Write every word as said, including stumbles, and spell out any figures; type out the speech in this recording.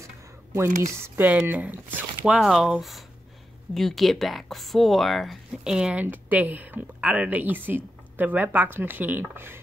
When you spend twelve, you get back four, and they, out of the E C, the Redbox machine,